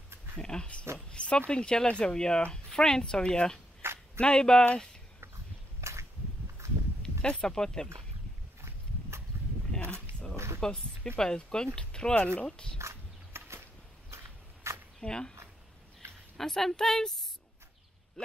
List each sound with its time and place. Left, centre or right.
0.4 s speech: centre
3.8 s a sound: right
4.2 s speech: centre
5.8 s a sound: right
7.0 s speech: centre
8.5 s horse: right
10.3 s a sound: right
10.6 s speech: centre
12.7 s a sound: right
14.1 s walk: right
15.0 s speech: centre
16.3 s speech: centre